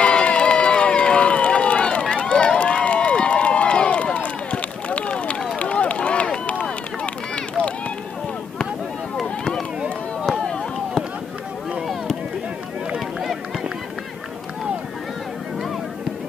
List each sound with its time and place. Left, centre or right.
0.0 s run: left
9.4 s run: centre